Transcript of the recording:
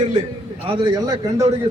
ಇರಲಿ, ಆದ್ರೆ ಎಲ್ಲ ಕಂಡವರಿಗೆ.